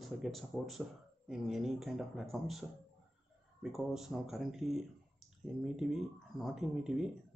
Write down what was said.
Get supports in any kind of platforms, because now currently in MeTV, not in MeTV,